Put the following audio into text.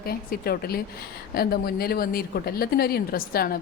Sit ഔട്ടിൽ എന്താ മുന്നിൽ വന്നിരിക്കട്ടെ, എല്ലാത്തിനും ഒരു ഇൻട്രസ്റ്റാണ്.